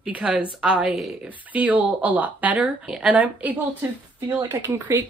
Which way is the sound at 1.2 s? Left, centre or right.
Right.